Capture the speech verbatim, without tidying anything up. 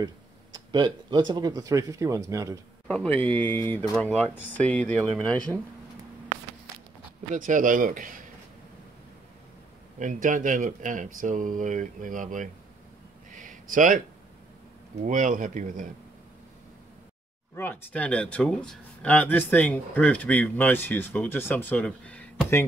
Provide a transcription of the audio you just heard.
But let's have a look at the three fifty ones mounted. Probably the wrong light to see the illumination, but that's how they look. And don't they look absolutely lovely? So, well happy with that. Right, standout tools. Uh, this thing proved to be most useful, just some sort of thing.